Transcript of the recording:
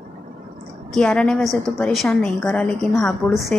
कियारा ने वैसे तो परेशान नहीं करा, लेकिन हापुड़ से।